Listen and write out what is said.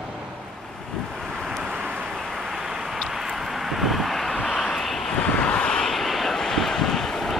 (no speech)